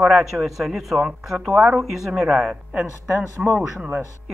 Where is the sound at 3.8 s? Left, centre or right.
Right.